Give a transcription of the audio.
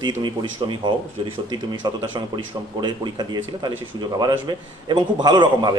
তুমি পরিশ্রমী হও, যদি সত্যি তুমি সততার সঙ্গে পরিশ্রম করে পরীক্ষা দিয়েছিলে, তাহলে সেই সুযোগ আবার আসবে এবং খুব ভালো রকমভাবে।